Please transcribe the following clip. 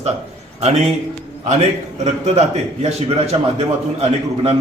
असतात आणि अनेक रक्तदाते या शिबिराच्या माध्यमातून अनेक रुग्णांना.